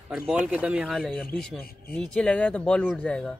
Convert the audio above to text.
और बॉल के दम यहाँ लगेगा, बीच में, नीचे लगेगा तो बॉल उड़ जाएगा।